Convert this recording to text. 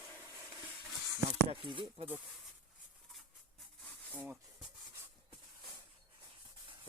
На всякий випадок. От.